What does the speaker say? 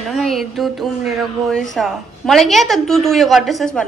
हेर्नु न, यो दुध उम्लेर गएछ। मलाई के त दुध उयो गर्दैछस्।